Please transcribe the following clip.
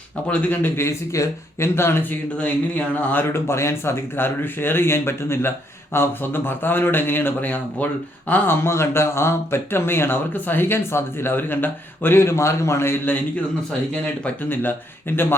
അപ്പോൾ ഇത് കണ്ട് ഗ്രേസിക്ക് എന്താണ് ചെയ്യേണ്ടത്, എങ്ങനെയാണ്, ആരോടും പറയാൻ സാധിക്കത്തില്ല, ആരോടും ഷെയർ ചെയ്യാൻ പറ്റുന്നില്ല, ആ സ്വന്തം ഭർത്താവിനോട് എങ്ങനെയാണ് പറയുക? അപ്പോൾ ആ അമ്മ കണ്ട ആ പെറ്റമ്മയാണ്, അവർക്ക് സഹിക്കാൻ സാധിച്ചില്ല. അവർ കണ്ട ഒരേ ഒരു മാർഗമാണ്, ഇല്ല എനിക്കിതൊന്നും സഹിക്കാനായിട്ട് പറ്റുന്നില്ല, എന്റെ